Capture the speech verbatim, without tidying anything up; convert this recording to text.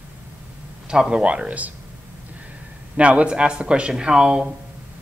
top of the water is. Now let's ask the question, how